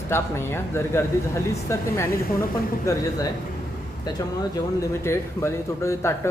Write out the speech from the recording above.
Staff नाही आहे. जर गर्दी झालीच तर ते मॅनेज होणं पण खूप गरजेचं आहे. त्याच्यामुळं जेवण लिमिटेड, भले थोडं ताटं.